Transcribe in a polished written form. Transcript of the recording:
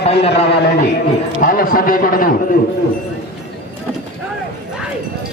బయలుదేరి రావాలండి, ఆలస్యం చేయకూడదు.